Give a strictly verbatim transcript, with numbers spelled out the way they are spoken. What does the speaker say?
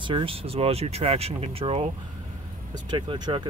As well as your traction control. This particular truck